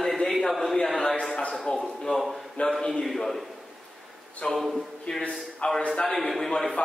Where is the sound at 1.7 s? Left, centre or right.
Left.